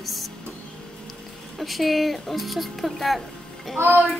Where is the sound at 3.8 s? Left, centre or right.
Right.